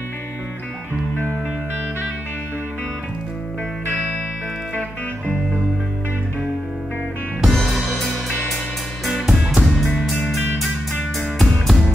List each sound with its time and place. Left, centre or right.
4.7 s music: left
7.4 s music: centre